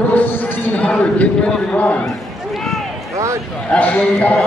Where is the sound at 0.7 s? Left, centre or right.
Centre.